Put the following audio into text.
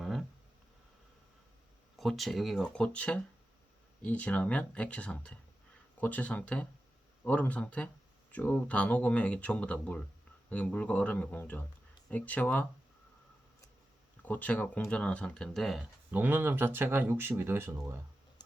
고체, 여기가 고체, 이 지나면 액체 상태, 고체 상태, 얼음 상태, 쭉 다 녹으면 여기 전부 다 물, 여기 물과 얼음이 공존, 액체와 고체가 공존하는 상태인데 녹는 점 자체가 62도에서 녹아요.